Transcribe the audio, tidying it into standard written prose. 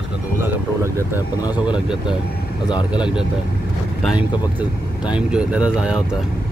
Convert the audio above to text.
का 2000 का पेट्रोल लग जाता है, 1500 का लग जाता है, 1000 का लग जाता है। टाइम का वक्त, टाइम जो ज़्यादा ज़ाया होता है।